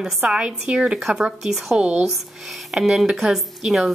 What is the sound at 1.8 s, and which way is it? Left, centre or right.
Speech, right.